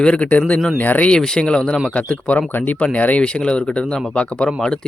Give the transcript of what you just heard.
இவர்கிட்ட இருந்து இன்னும் நிறைய விஷயங்களை வந்து நம்ம கற்றுக்க போகிறோம். கண்டிப்பாக நிறைய விஷயங்களை இவர்கிட்ட இருந்து நம்ம பார்க்க போகிறோம். அடுத்து.